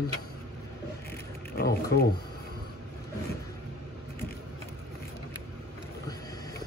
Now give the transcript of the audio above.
Oh, cool.